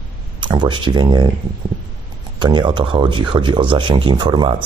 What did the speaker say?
Właściwie nie, to nie o to chodzi. Chodzi o zasięg informacji.